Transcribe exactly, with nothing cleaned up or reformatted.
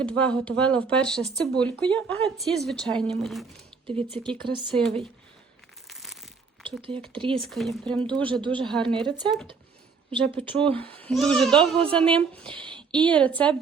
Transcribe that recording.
Два готувала вперше з цибулькою, а ці звичайні мої. Дивіться, який красивий. Чути, як тріскає. Прям дуже-дуже гарний рецепт. Вже печу дуже довго за ним. І рецепт.